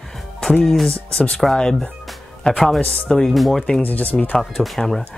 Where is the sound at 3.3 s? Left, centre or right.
Centre.